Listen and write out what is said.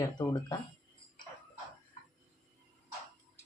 ചേർത്ത് കൊടുക്കുക.